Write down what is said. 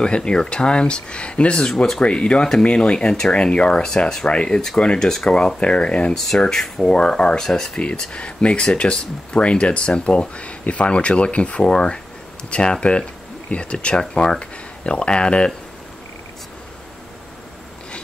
Hit New York Times, and this is what's great. You don't have to manually enter any RSS, right? It's going to just go out there and search for RSS feeds. Makes it just brain dead simple. You find what you're looking for, you tap it, you hit the check mark, it'll add it.